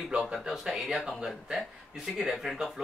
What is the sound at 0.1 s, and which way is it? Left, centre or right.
Speech, centre.